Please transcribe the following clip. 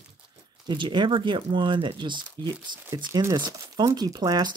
Did you ever get one that just, it's in this funky plastic?